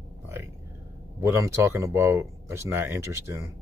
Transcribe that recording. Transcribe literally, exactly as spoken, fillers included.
Like, what I'm talking about is not interesting.